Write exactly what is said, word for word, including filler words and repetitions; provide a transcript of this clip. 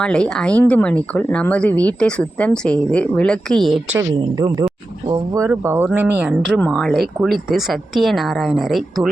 மாலை ஐந்து மணிக்குள் நமது வீட்டை சுத்தம் செய்து விளக்கு ஏற்ற வேண்டும். ஒவ்வொரு பௌர்ணமி அன்று மாலை குளித்து சத்தியநாராயணரை.